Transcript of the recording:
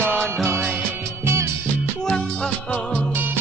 รอหน่อย ว้าว